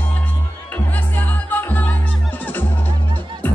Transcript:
When I say album launch.